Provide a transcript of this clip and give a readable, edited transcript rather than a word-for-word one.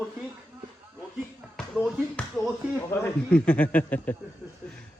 Low kick, low kick, low kick, low kick.